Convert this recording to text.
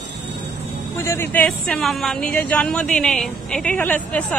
পুজো দিতে এসছে মাম্মা নিজের জন্মদিনে, এটাই হলো স্পেশাল।